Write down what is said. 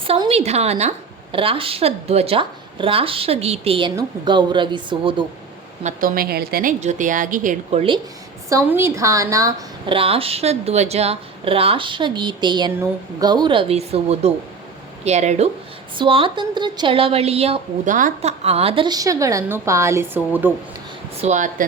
ಸಂವಿಧಾನ, ರಾಷ್ಟ್ರಧ್ವಜ, ರಾಷ್ಟ್ರಗೀತೆಯನ್ನು ಗೌರವಿಸುವುದು. ಮತ್ತೊಮ್ಮೆ ಹೇಳ್ತೇನೆ, ಜೊತೆಯಾಗಿ ಹೇಳ್ಕೊಳ್ಳಿ. ಸಂವಿಧಾನ, ರಾಷ್ಟ್ರಧ್ವಜ, ರಾಷ್ಟ್ರಗೀತೆಯನ್ನು ಗೌರವಿಸುವುದು. 2, ಸ್ವಾತಂತ್ರ್ಯ ಚಳವಳಿಯ ಉದಾತ್ತ ಆದರ್ಶಗಳನ್ನು ಪಾಲಿಸುವುದು.